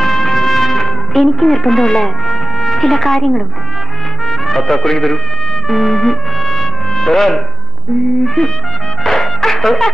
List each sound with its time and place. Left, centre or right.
0.0 s music: centre
1.3 s speech: centre
1.8 s music: left
4.3 s speech: centre
5.7 s music: centre
7.1 s speech: centre
8.4 s trumpet: centre
9.0 s music: centre